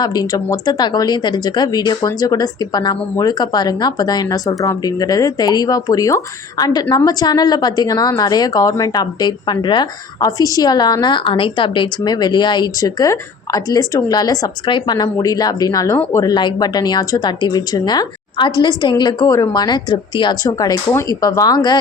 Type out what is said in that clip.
அப்படின்ற மொத்த தகவலையும் தெரிஞ்சுக்க வீடியோ கொஞ்சம் கூட ஸ்கிப் பண்ணாமல் முழுக்க பாருங்கள். அப்போ தான் என்ன சொல்கிறோம் அப்படிங்கிறது தெளிவாக புரியும். அண்ட் நம்ம சேனலில் பார்த்திங்கன்னா நிறைய கவர்மெண்ட் அப்டேட் பண்ணுற அஃபிஷியலான அனைத்து அப்டேட்ஸுமே வெளியாகிட்டுருக்கு. அட்லீஸ்ட் உங்களால் சப்ஸ்கிரைப் பண்ண முடியல அப்படின்னாலும் ஒரு லைக் பட்டனையாச்சும் தட்டி விட்டுருங்க. அட்லீஸ்ட் எங்களுக்கு ஒரு மன திருப்தியாச்சும் கிடைக்கும். இப்போ வாங்க.